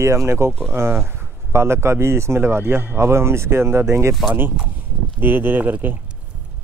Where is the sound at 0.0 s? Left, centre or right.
Right.